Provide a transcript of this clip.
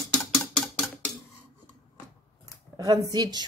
غنزيد.